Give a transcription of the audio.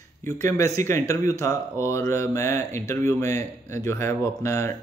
UK embassy का interview था और मैं इंटरव्यू में जो है वो अपना।